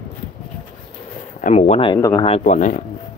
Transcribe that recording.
Em ủ cái này cũng được 2 tuần đấy.